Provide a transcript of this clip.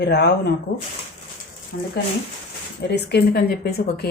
రావు నాకు, అందుకని రిస్క్ ఎందుకని చెప్పేసి ఒక.